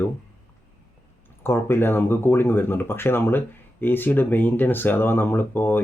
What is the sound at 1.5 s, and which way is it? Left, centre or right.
Speech, left.